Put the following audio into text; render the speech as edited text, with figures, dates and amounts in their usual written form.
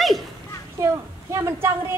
ខ្ញុំមិនចង់រៀន។